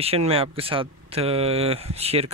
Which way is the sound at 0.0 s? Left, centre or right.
Centre.